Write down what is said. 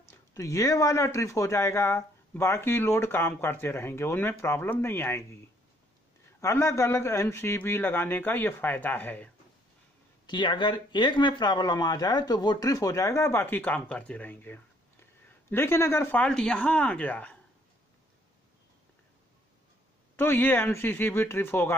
तो ये वाला ट्रिप हो जाएगा, बाकी लोड काम करते रहेंगे, उनमें प्रॉब्लम नहीं आएगी। अलग अलग MCB लगाने का ये फ़ायदा है कि अगर एक में प्रॉब्लम आ जाए तो वो ट्रिप हो जाएगा, बाकी काम करते रहेंगे। लेकिन अगर फॉल्ट यहाँ आ गया तो ये MCCB trip होगा।